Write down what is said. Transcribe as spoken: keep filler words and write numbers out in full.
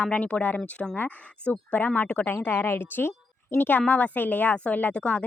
சாம்பிராணி போட ஆரம்பிச்சிட்டோங்க. சூப்பராக மாட்டுக்கொட்டாயும் தயாராகிடுச்சு. இன்றைக்கி அமாவாசை இல்லையா? ஸோ எல்லாத்துக்கும்.